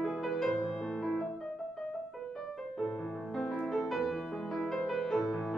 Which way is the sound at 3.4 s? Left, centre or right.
Centre.